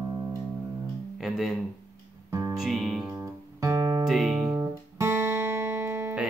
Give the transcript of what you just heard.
And then G, D, A.